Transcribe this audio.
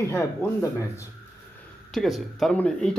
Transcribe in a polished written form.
Have won the match. ঠিক আছে, তার মানে এইটা।